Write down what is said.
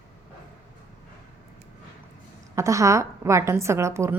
आता हा वाटण सगळं पूर्ण.